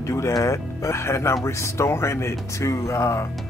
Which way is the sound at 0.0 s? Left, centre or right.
Left.